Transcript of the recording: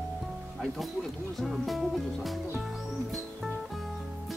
아니, 덕분에 동네 사람들 호구 조사 한 방에 다 끝냈어.